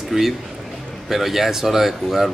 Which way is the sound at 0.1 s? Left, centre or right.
Centre.